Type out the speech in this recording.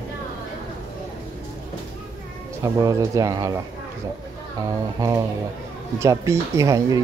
差不多就这样好了，就这样。然后你加 B 一横一。